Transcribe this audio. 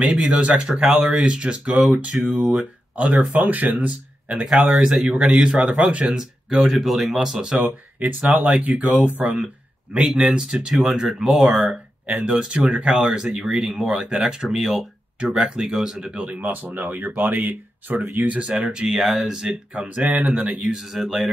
Maybe those extra calories just go to other functions, and the calories that you were going to use for other functions go to building muscle. So it's not like you go from maintenance to 200 more, and those 200 calories that you were eating more, like that extra meal, directly goes into building muscle. No, your body sort of uses energy as it comes in, and then it uses it later.